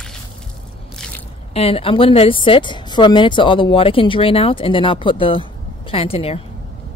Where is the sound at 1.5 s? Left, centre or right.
Left.